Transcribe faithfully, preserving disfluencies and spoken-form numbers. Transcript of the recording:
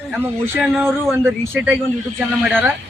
ನಮ್ಮ ಮೋಶನ್ ಅವರು ಒಂದು ರೀಸೆಂಟ್ ಆಗಿ ಒಂದು ಯೂಟ್ಯೂಬ್ ಚಾನಲ್ ಮಾಡ್ಯಾರ.